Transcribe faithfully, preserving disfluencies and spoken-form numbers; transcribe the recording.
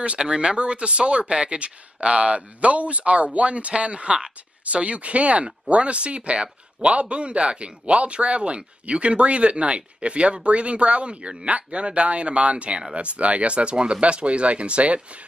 And remember, with the solar package, uh, those are one ten hot. So you can run a C PAP while boondocking, while traveling. You can breathe at night. If you have a breathing problem, you're not gonna die in a Montana. That's, I guess that's one of the best ways I can say it.